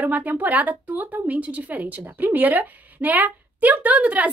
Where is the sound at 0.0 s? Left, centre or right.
Right.